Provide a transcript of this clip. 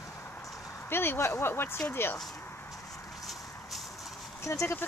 Billy, what's your deal? Can I take a